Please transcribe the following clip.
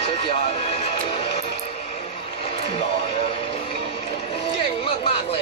สุดยอด หล่อนะ เก่งมากๆเลย